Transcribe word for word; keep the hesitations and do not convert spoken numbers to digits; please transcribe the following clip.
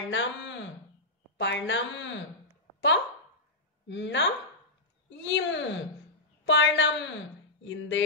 பணம், பணம், ப ண இம், பணம். இந்த.